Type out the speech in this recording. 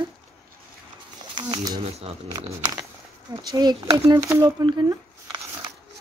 हीरा में साथ लगे। अच्छा, एक minute, full open करना।